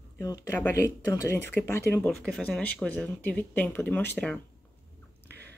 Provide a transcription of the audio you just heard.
Eu trabalhei tanto, gente, fiquei partindo o bolo, fiquei fazendo as coisas, não tive tempo de mostrar.